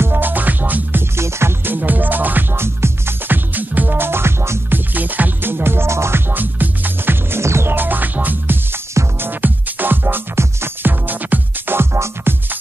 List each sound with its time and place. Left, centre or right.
0.0 s music: right
1.1 s music: right
4.6 s music: right
7.7 s music: right